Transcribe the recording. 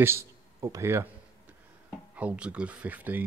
This up here holds a good 15.